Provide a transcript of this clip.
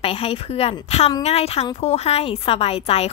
ไปให้เพื่อนทำง่ายทั้งผู้ให้สบายใจ